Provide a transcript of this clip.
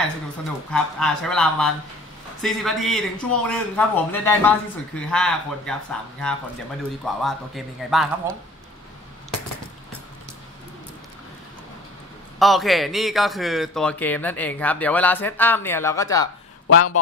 สนุกสนุกครับใช้เวลาประมาณ 40 นาทีถึงชั่วโมงหนึ่งครับผมเล่นได้มากที่สุดคือ 5 คนครับ3-5 คนเดี๋ยวมาดูดีกว่าว่าตัวเกมเป็นไงบ้างครับผม โอเค นี่ก็คือตัวเกมนั่นเองครับ เดี๋ยวเวลา set up เนี่ยเราก็จะวางบ